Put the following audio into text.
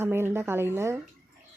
சமையல் தான் காலையில்.